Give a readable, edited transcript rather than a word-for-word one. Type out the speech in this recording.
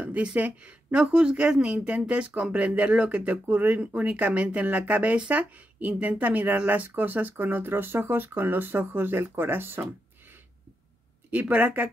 Dice, no juzgues ni intentes comprender lo que te ocurre únicamente en la cabeza. Intenta mirar las cosas con otros ojos, con los ojos del corazón. Y por acá